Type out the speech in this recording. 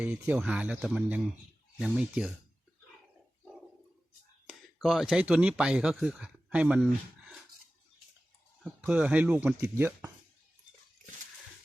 เที่ยวหาแล้วแต่มันยังไม่เจอ ก็ใช้ตัวนี้ไปก็คือให้มัน เพื่อให้ลูกมันติดเยอะ